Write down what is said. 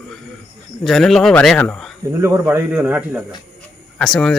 জয়নুল হকর বাড়ি কানো? জয়নুল হকর বাড়ি অইলো নয়াটিলা গ্রাম। আসিমগঞ্জ।